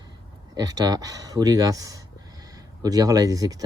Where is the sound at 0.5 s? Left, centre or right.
Centre.